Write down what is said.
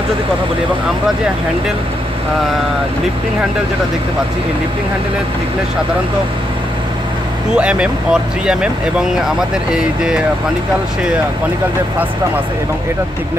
যদি কথা বলি, এবং আমরা যে handle, lifting handle যেটা দেখতে পাচ্ছি, এই লিফটিং হ্যান্ডেলের থিকনেস সাধারণত 2 mm or 3 mm এবং আমাদের এই যে কনিক্যাল যে ফ্রাস্টাম আছে এবং এটার থিকনেস।